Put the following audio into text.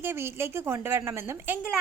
വീട്ടിലേക്ക് കൊണ്ടുവരണമെന്നും എങ്കിൽ.